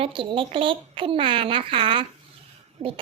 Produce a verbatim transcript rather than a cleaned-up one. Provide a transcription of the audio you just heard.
รกิจเล็กๆขึ้นมานะคะ